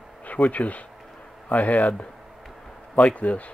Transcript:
Switches I had like this.